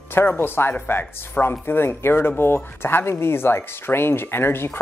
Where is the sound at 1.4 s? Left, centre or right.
Left.